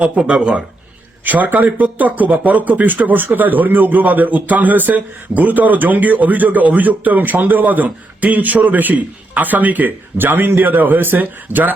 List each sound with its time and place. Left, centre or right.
0.0 s a man's voice: centre
1.2 s speech: right